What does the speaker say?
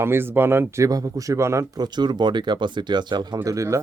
কামিজ বানান, যেভাবে খুশি বানান, প্রচুর বডি ক্যাপাসিটি আছে আলহামদুলিল্লাহ।